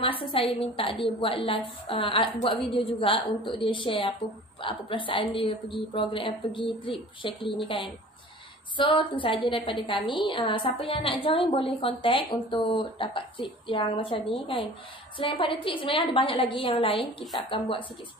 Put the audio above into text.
Masa saya minta dia buat live, buat video juga untuk dia share apa apa perasaan dia pergi program, pergi trip Shaklee ni kan. So tu saja daripada kami. Siapa yang nak join boleh contact untuk dapat trip yang macam ni kan. Selain pada trip, sebenarnya ada banyak lagi yang lain. Kita akan buat sikit-sikit.